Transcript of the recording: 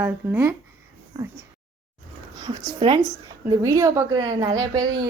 இருக்குன்னு. ஃப்ரெண்ட்ஸ், இந்த வீடியோ பார்க்குற நிறைய பேர்.